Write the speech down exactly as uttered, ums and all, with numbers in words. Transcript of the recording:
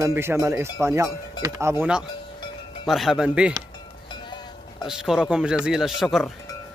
بشمال إسبانيا إتابونا، مرحبا به. أشكركم جزيل الشكر.